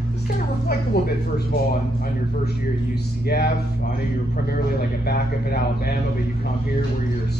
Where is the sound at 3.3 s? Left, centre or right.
Left.